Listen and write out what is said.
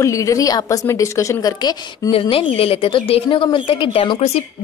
Leader ही आपस में discussion करके निर्णय ले लेते हैं। तो देखने को मिलता है कि डेमोक्रेसी।